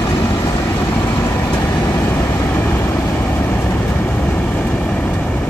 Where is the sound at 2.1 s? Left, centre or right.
Left.